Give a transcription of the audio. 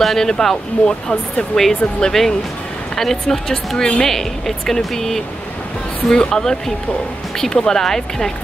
Learning about more positive ways of living. And it's not just through me, it's going to be through other people, people that I've connected.